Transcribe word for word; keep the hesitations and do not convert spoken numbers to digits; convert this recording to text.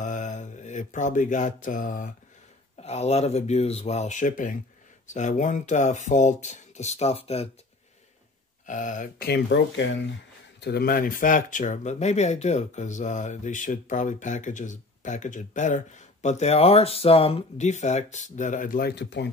Uh, it probably got uh, a lot of abuse while shipping. So I won't uh, fault the stuff that uh, came broken to the manufacturer, but maybe I do, 'cause uh, they should probably package it, package it better. But there are some defects that I'd like to point